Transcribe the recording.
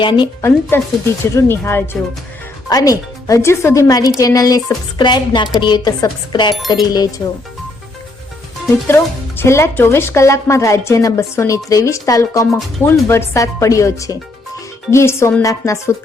વિડીયાને અંત સુધી જરૂર નિહાળજો અને હજુ સુધી મારી ચેનલને સબસ્ક્રાઇબ ના કરી હોય તો સબસ્ક્રાઇબ કરી લેજો. મિત્રો, છેલ્લા 24 કલાકમાં રાજ્યના 223 તાલુકામાં કુલ વરસાદ પડ્યો છે. ગીર સોમનાથના.